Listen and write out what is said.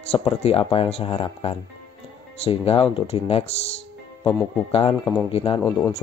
seperti apa yang saya harapkan. Sehingga untuk di next pemupukan kemungkinan untuk unsur